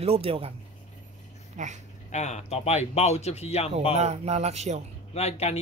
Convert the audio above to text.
รูปเดียวกัน ต่อไปเบาจะพยายาม โอ้ เบา น่ารักเชียว รายการนี้